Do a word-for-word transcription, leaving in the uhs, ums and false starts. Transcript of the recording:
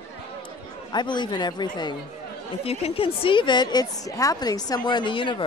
I believe in everything. If you can conceive it, it's happening somewhere in the universe.